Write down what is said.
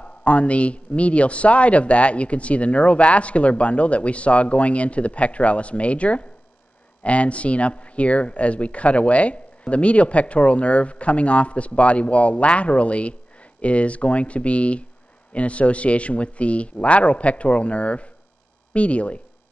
On the medial side of that, you can see the neurovascular bundle that we saw going into the pectoralis major and seen up here as we cut away. The medial pectoral nerve coming off this body wall laterally is going to be in association with the lateral pectoral nerve medially.